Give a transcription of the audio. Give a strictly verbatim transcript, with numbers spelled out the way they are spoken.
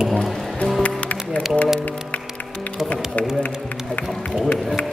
呢個歌咧，嗰份譜咧係琴譜嚟嘅。